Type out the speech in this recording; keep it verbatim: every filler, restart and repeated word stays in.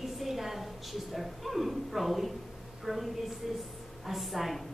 He said that she started, hmm, probably, probably this is a sign.